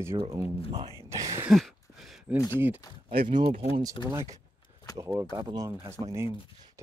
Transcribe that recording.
Your own mind. And indeed, I have no abhorrence for the like. The whore of Babylon has my name.